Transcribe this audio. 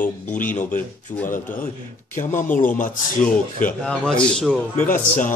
Burino per più adatto, chiamiamolo Mazzocca. Ah, Mazzocca. Mi passa.